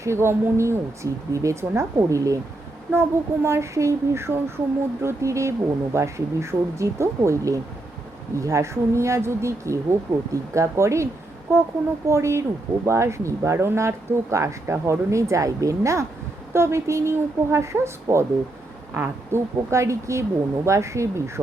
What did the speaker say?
গমনই উচিত বিবেচনা করিলেন। নবকুমার সেই ভীষণ সমুদ্র তীরে বনবাসে বিসর্জিত হইলেন। ইহা শুনিয়া যদি কেহ প্রতিজ্ঞা করেন কখনো পরের উপবাস নিবারণার্থ কাষ্ঠাহরণে যাইবেন না, তবে তিনি উপহাসাস্পদ। আত্ম উপকারীকে বনবাসে।